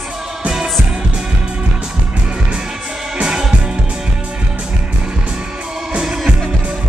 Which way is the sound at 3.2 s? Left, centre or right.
Centre.